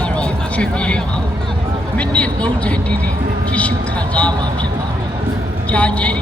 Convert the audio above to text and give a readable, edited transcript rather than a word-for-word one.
တော့ရွှေပြည်ဟိတ်မှာမိနစ်30တိတိကြည့်ရှုခံစားမှာဖြစ်ပါတယ်။ကြာချိန်။